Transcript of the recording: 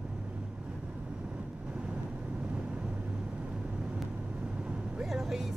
Oui, alors ils